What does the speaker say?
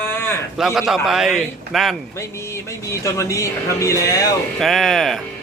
เราก็ต่อไปนั่น ไม่มีไม่มีจนวันนี้มีแล้ว เออ